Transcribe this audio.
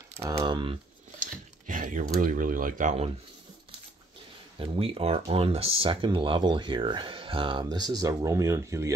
Yeah, you really, really like that one. And we are on the second level here. This is a Romeo and Julieta.